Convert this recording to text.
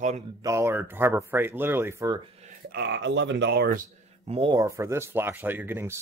$1 Harbor Freight, literally for $11 more for this flashlight, you're getting